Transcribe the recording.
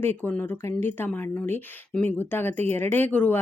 ಬೇಕು ಅನ್ನೋರು ಖಂಡಿತ ಮಾಡಿ ನೋಡಿ, ನಿಮಗೆ ಗೊತ್ತಾಗುತ್ತೆ. ಎರಡೇ ಗುರುವಾರ.